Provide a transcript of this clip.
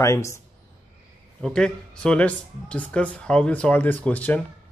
Times. Okay, so let's discuss how we'll solve this question.